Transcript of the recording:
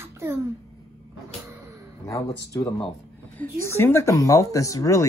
Them. Now let's do the mouth. Seems like the mouth is really